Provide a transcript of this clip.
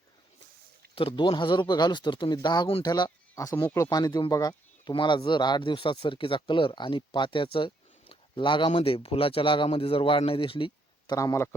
तर 2000 रुपये घालूस तर तुम्ही 10 गुंठ्याला असं मोकळं पाणी देऊन बघा. तुम्हाला जर 8 दिवसात सरकीचा कलर आणि पात्याचं लागामध्ये, फुलाच्या लागामध्ये जर वाढ नाही दिसली तर आम्हाला.